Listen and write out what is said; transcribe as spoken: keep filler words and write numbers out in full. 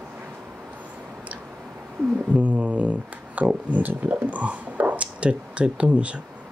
Hmm, kau saya, saya tunggu.